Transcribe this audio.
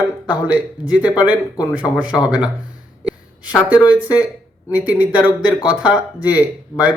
তাহলে যেতে পারেন, কোনো সমস্যা হবে না। সাথে রয়েছে নীতি নির্ধারকদের কথা যে।